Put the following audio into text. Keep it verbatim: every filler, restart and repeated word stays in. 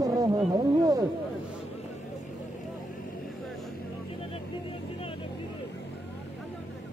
कर रहे हैं ये।